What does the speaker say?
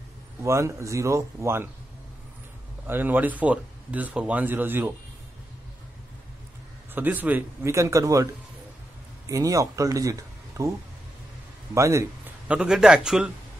1 0 1. Again, what is 4? This is for 1 0 0. So this way we can convert any octal digit to binary. Now to get the actual